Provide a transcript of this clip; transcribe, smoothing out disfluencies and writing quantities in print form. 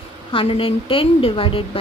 110 divided by